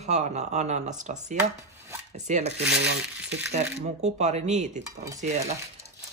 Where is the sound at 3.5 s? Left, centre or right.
Centre.